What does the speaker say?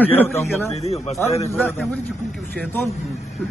هغه دوزخ ته ولي چې کوم کې شیطان پروت.